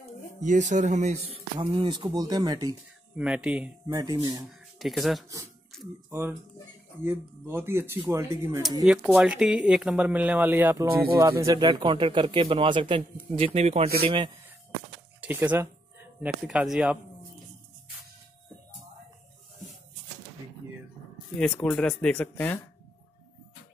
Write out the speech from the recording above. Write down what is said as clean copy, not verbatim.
ये सर हम इसको बोलते हैं मैटी। मैटी मैटी में है। ठीक है सर। और ये बहुत ही अच्छी क्वालिटी की मैटी है। ये क्वालिटी एक नंबर मिलने वाली है आप लोगों को। आप इनसे डायरेक्ट कांटेक्ट करके बनवा सकते हैं जितनी भी क्वांटिटी में। ठीक है सर, नेक्स्ट दिखा दीजिए आप। ये स्कूल ड्रेस देख सकते हैं।